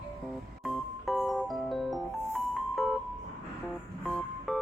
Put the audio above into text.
(no speech)